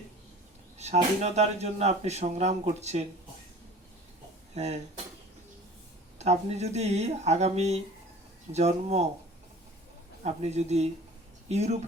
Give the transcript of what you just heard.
স্বাধীনতার জন্য আপনি সংগ্রাম করছেন, হ্যাঁ, তা আপনি যদি আগামী জন্ম আপনি যদি ইউরোপ।